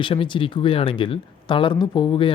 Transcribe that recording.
വിഷമിച്ചിരിക്കുകയാണെങ്കിൽ, തളർന്നു പോവുകയാണെങ്കിൽ.